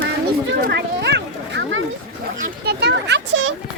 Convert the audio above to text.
মিষ্টু ঘরে নাই, আমার মিষ্টু একটাতেও আছে।